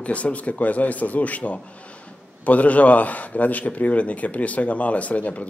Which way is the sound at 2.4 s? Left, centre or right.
Left.